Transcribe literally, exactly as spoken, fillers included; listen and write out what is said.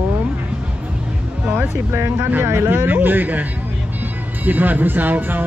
ม ร้อยสิบแรงคันใหญ่เลยลูก เลยกัน คิดฮอดผู้สาวเก่า